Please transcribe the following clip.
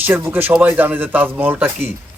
বিশ্বের বুকে সবাই জানে যে তাজমহলটা কি।